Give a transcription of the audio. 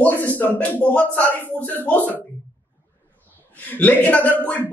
whole system पे बहुत सारी फोर्सेस हो सकती है, लेकिन अगर कोई